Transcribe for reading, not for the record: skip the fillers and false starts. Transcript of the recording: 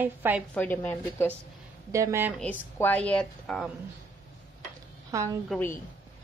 5 for the ma'am because the ma'am is quite hungry.